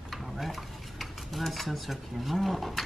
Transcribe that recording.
All right, so that sensor came out.